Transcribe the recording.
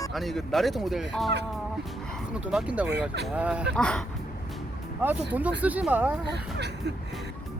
아니 그 나레이터 모델 아. 돈 아낀다고 해가지고. 아 좀 돈 좀 쓰지 마.